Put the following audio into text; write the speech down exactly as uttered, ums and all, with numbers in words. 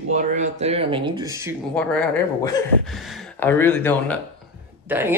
Water out there. I mean, you're just shooting water out everywhere. I really don't know. Dang.